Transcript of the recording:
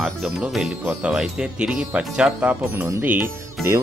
మార్గంలో వెళ్ళిపోతావు. అయితే తిరిగి పశ్చాత్తాపం నుండి దేవుని